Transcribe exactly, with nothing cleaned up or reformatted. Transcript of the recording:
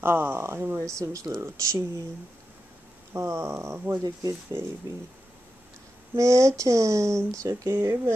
Oh, he his little chin. Oh, what a good baby. Mittens. Okay, here.